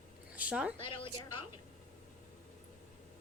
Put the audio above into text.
Що? Переодягав?